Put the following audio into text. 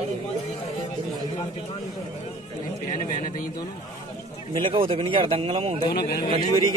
बहन बहन थी दोनों। मिलकर होते भी नहीं यार, दंगल में दोनों बहन।